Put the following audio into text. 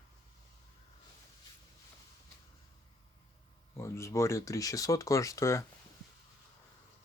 От в зборі 3600 коштує.